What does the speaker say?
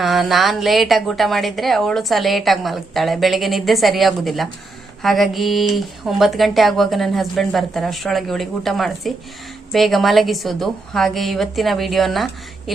ನಾನು ಲೇಟಾಗಿ ಊಟ ಮಾಡಿದರೆ ಅವಳು ಸಹ ಲೇಟಾಗಿ ಮಲಗ್ತಾಳೆ, ಬೆಳಗ್ಗೆ ನಿದ್ದೆ ಸರಿಯಾಗುದಿಲ್ಲ. ಹಾಗಾಗಿ 9 ಗಂಟೆ ಆಗುವಾಗ ನನ್ನ ಹಸ್ಬೆಂಡ್ ಬರ್ತಾರೆ, ಅಷ್ಟರೊಳಗೆ ಇವಳಿಗೆ ಊಟ ಮಾಡಿಸಿ ಬೇಗ ಮಲಗಿಸೋದು. ಹಾಗೆ ಇವತ್ತಿನ ವಿಡಿಯೋನ.